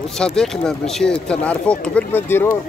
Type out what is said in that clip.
وصديقنا ماشي تنعرفوه قبل ما نديرو.